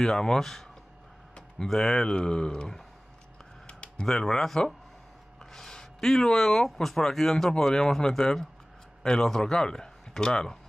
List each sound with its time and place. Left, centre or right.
0.0 s speech: centre
3.6 s a sound: left
4.1 s a man's voice: centre